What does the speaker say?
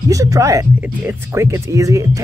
You should try it. It's quick, it's easy. It